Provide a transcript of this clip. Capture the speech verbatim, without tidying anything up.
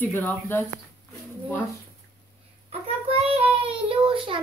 Телеграф дать. Ваш. А какой я Илюша?